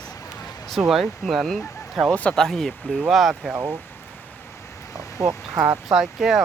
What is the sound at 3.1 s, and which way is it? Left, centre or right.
Speech, centre.